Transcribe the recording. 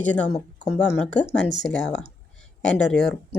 നോക്കുമ്പോൾ നമുക്ക് മനസ്സിലാവാം. Enter your.